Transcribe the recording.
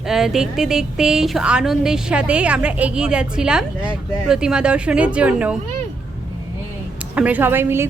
দেখতে দেখতেই আনন্দের সাথে আমরা এগিয়ে যাচ্ছিলাম প্রতিমা দর্শনের জন্য। আমরা সবাই মিলে।